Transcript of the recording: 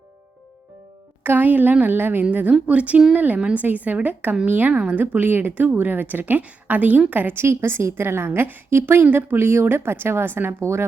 காயெல்லாம் நல்லா வெந்ததும் ஒரு சின்ன லெமன் சைஸை விட கம்மியாக நான் வந்து புளி எடுத்து ஊற வச்சுருக்கேன். அதையும் கரைச்சி இப்போ சேர்த்துடலாங்க. இப்போ இந்த புளியோட பச்சை வாசனை போகிற